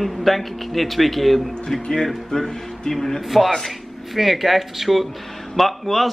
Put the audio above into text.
Denk ik. Nee, twee keer. Drie keer per 10 minuten. Fuck. Vind ik echt verschoten. Maar ik moet wel